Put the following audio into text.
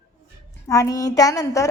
आणि त्यानंतर.